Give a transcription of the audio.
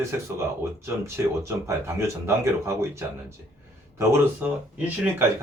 색소가 5.7, 5.8 당뇨 전 단계로 가고 있지 않는지, 더불어서 인슐린까지.